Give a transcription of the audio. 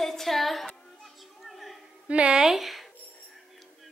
May.